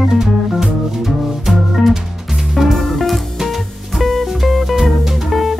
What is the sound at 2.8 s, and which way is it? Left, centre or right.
Music, centre.